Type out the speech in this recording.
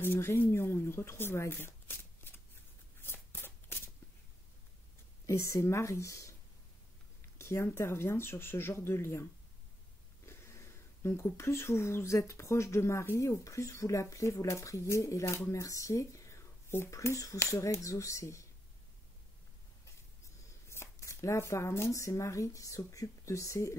Une réunion, une retrouvaille. Et c'est Marie qui intervient sur ce genre de lien. Donc au plus vous vous êtes proche de Marie, au plus vous l'appelez, vous la priez et la remerciez, au plus vous serez exaucé. Là, apparemment, c'est Marie qui s'occupe de ces